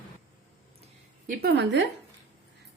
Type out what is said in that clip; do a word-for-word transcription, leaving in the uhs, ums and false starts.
இப்போ வந்து.